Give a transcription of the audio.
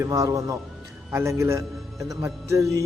പെരുമാറുമെന്നോ അല്ലെങ്കിൽ മറ്റ്.